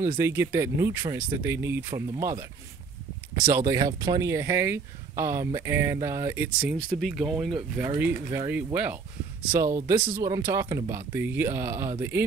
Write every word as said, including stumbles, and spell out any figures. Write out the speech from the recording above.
As they get that nutrients that they need from the mother. So they have plenty of hay, um, and uh, it seems to be going very, very well. So this is what I'm talking about. The, uh, uh, the